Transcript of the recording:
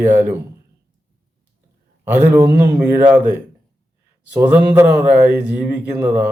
യാലും അതിലൊന്നും വീഴാതെ സ്വതന്ത്രരായി ജീവിക്കുന്നതാണ്.